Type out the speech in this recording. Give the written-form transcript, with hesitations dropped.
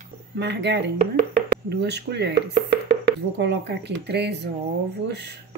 Margarina, 2 colheres. Vou colocar aqui 3 ovos.